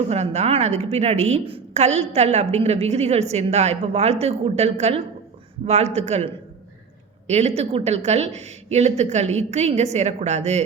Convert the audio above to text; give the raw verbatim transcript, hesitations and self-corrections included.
தான். ஆனால் அதுக்கு பின்னாடி கல் தல் அப்படிங்கிற விகுதிகள் சேர்ந்தா, இப்போ வாழ்த்து கூட்டல் கல் வாழ்த்துக்கள், எழுத்து கூட்டல் கல் எழுத்துக்கள், இக்கு இங்கே சேரக்கூடாது.